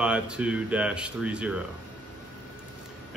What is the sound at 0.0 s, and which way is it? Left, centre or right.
A man's voice, centre.